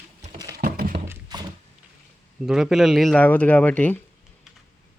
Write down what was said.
దూడపిల్లలు నీళ్ళు తాగొద్దు కాబట్టి.